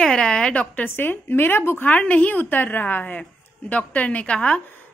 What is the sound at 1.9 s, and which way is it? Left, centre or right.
Speech, left.